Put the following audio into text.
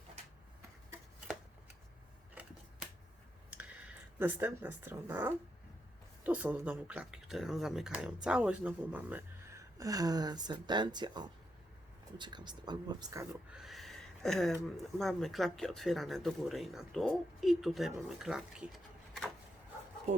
Następna strona. To są znowu klapki, które nam zamykają całość. Znowu mamy sentencję. O, uciekam z tym albumem z kadru. Mamy klapki otwierane do góry i na dół. I tutaj mamy klapki.